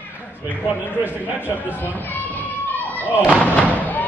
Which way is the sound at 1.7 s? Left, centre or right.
Left.